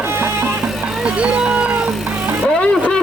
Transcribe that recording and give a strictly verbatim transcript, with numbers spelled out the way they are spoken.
Jai.